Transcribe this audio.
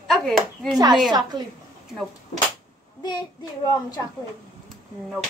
Okay, the name. Chocolate. Nope. The rum chocolate. Nope.